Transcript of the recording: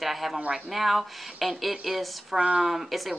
That I have on right now, and it is from, it's a